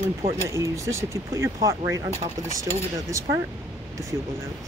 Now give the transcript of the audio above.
Important that you use this. If you put your pot right on top of the stove without this part, the fuel goes out.